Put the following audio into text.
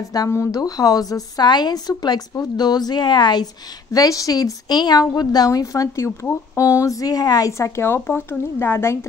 Da Mundo Rosa, saia em suplex por R$ 12. Vestidos em algodão infantil por R$ 11. Isso aqui é a oportunidade.